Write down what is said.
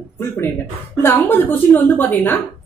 Fill பண்ணிருக்கேன். இந்த 50 question வந்து பாத்தீங்கன்னா